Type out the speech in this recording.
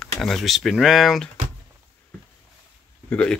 And as we spin round, we've got your